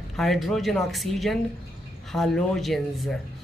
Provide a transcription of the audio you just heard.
Hydrogen, oxygen, halogens.